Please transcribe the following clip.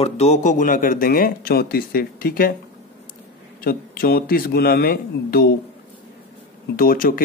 और 2 को गुना कर देंगे 34 से, ठीक है। 34 गुना में 2, 2 चौके।